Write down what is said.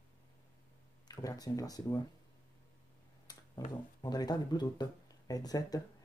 Operazioni classe 2. Non lo so. Modalità di Bluetooth, headset.